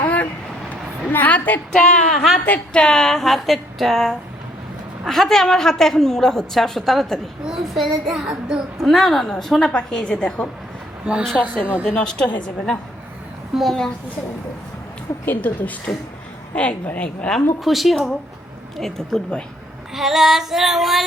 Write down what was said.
হাতেরটা, হাতেরটা, হাতেরটা, হাতে, আমার হাতে এখন মোড়া হচ্ছে, আসো তাড়াতাড়ি। ফেলে দে হাত ধো। না না না, সোনা পাখি, এই যে দেখো মাংস আছে এর মধ্যে, নষ্ট হয়ে যাবে না। মনে আসতেছে কিন্তু। খুব কিন্তু দুষ্টু। একবার একবার আম্মু খুশি হব। এই তো good boy. Hello, আসসালামু।